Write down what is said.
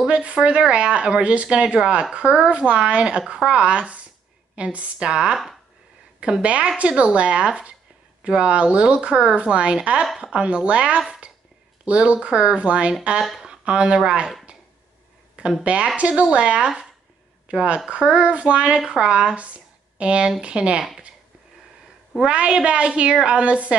Bit further out, and we're just going to draw a curved line across and stop. Come back to the left, draw a little curved line up on the left, little curved line up on the right. Come back to the left, draw a curved line across and connect. Right about here on the